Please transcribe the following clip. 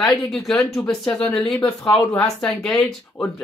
Sei dir gegönnt, du bist ja so eine Lebefrau, du hast dein Geld und